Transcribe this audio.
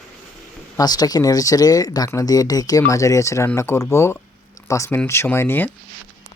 মাছটাকে নেড়েচেড়ে ঢাকনা দিয়ে ঢেকে মাঝারি আঁচে রান্না করব 5 মিনিট সময় নিয়ে।